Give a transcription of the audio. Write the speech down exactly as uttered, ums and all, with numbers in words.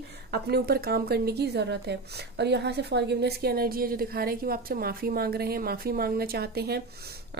अपने ऊपर काम करने की ज़रूरत है। और यहाँ से फॉरगिवनेस की एनर्जी है जो दिखा रहा है कि वो आपसे माफ़ी मांग रहे हैं, माफ़ी मांगना चाहते हैं।